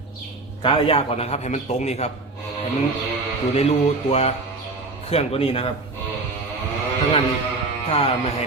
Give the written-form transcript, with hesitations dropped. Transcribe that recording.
กะระยะก่อนนะครับ ให้มันตรงนี่ครับให้มันอยู่ในรูตัว เครื่องตัวนี้นะครับ ถ้างั้นถ้าไม่ให้